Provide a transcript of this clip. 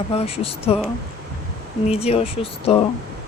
বাবা অসুস্থ, নিজে অসুস্থ।